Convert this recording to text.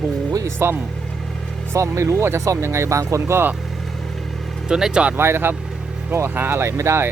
โหซ่อมไม่รู้ว่าจะซ่อมยังไงบางคนก็ จนได้จอดไว้นะครับ ก็หาอะไรไม่ได้